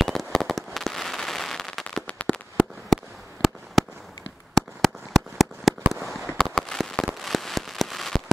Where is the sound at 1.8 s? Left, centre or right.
Centre.